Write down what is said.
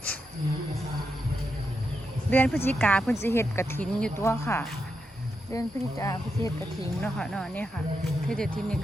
เดือนพฤศจิกาเพิ่นสิเฮ็ดกฐินอยู่ตัวค่ะ เดือนพฤศจิกาเพิ่นสิเฮ็ดกฐินเนาะค่ะเนาะเนี่ยค่ะเฮ็ดกฐินนี่